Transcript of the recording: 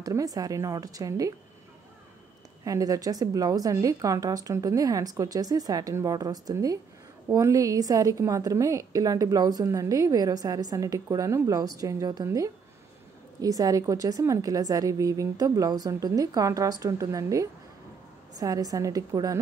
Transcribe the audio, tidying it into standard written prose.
మాత్రమే శారీని ఆర్డర్ చేయండి. అండ్ ఇది వచ్చేసి బ్లౌజ్ అండి, కాంట్రాస్ట్ ఉంటుంది. హ్యాండ్స్కి వచ్చేసి సాటిన్ బార్డర్ వస్తుంది. ఓన్లీ ఈ శారీకి మాత్రమే ఇలాంటి బ్లౌజ్ ఉందండి, వేరే శారీస్ అన్నిటికి కూడాను బ్లౌజ్ చేంజ్ అవుతుంది. ఈ శారీకి వచ్చేసి మనకి ఇలా శారీ వీవింగ్తో బ్లౌజ్ ఉంటుంది, కాంట్రాస్ట్ ఉంటుందండి శారీస్ అన్నిటికి కూడాను.